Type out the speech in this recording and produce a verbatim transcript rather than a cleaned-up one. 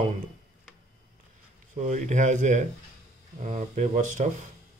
So it has a uh, paper stuff.